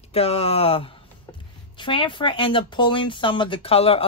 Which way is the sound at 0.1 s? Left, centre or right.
Centre.